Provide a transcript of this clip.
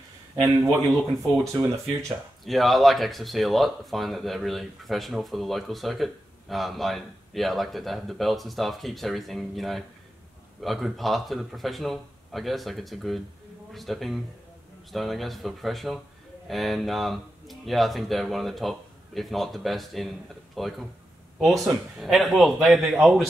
And what you're looking forward to in the future. Yeah, I like XFC a lot. I find that they're really professional for the local circuit. I like that they have the belts and stuff. Keeps everything, you know, a good path to the professional, I guess. Like it's a good stepping stone, I guess, for professional. And yeah, I think they're one of the top, if not the best in local. Awesome. Yeah. And well, they're the oldest.